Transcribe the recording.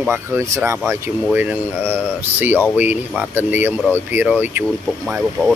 បាទឃើញស្រាប់ហើយជាមួយនឹង CRV នេះបាទធានា100%ជូនពុកម៉ែបងប្អូន។